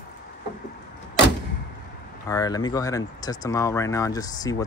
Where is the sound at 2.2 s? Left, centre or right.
Centre.